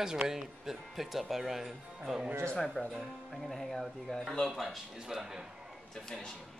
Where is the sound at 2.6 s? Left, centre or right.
Centre.